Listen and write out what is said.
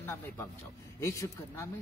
नाम में भाग जाओ, यीशु का नाम में।